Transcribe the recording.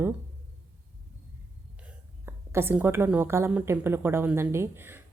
కసింకోటలో Nookalamma temple కూడా ఉందండి.